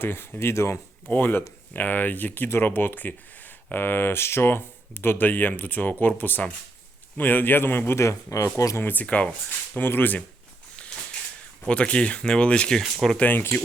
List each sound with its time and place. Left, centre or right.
0.0 s speech: left
1.1 s speech: left
7.9 s speech: left
8.8 s speech: left
9.0 s speech: left
9.7 s speech: left
11.7 s speech: left
12.8 s speech: centre
13.1 s speech: left